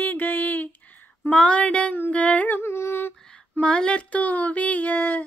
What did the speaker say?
மாடங்களும் மலர் தூவிய.